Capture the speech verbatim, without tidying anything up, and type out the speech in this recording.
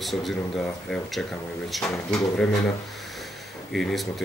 S obzirom da evo, čekamo je već dugo vremena i nismo te